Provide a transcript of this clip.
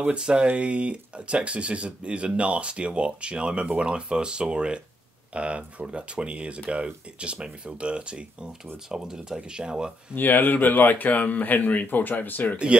I would say Texas is a nastier watch. You know, I remember when I first saw it, probably about 20 years ago, it just made me feel dirty afterwards. I wanted to take a shower. Yeah, a little bit like Henry, Portrait of a Serial Killer.